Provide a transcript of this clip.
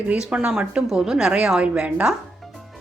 Grease பண்ணால் மட்டும் போதும், நிறைய ஆயில் வேண்டாம்.